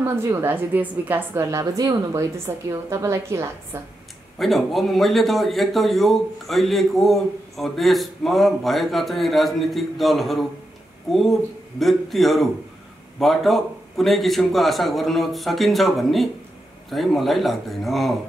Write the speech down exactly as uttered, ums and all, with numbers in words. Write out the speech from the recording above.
मन्त्री हुँदा चाहिँ देश विकास गर्ला, अब जे हुनु भइ त सक्यो, तपाईँलाई के लाग्छ? होइन, अब मैले त एक त यो अहिलेको देशमा भएका चाहिँ राजनीतिक दलहरूको व्यक्तिहरूबाट कुनै किसिमको आशा गर्न सकिन्छ भन्ने चाहिँ मलाई लाग्दैन।